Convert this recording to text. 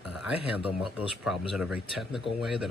I handle those problems in a very technical way that